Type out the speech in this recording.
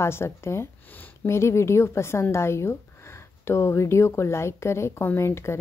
खा सकते हैं। मेरी वीडियो पसंद आई हो तो वीडियो को लाइक करें, कमेंट करें।